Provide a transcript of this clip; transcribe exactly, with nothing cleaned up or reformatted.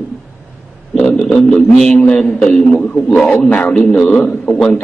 nó, nó được nhen lên từ một cái khúc gỗ nào đi nữa không quan trọng.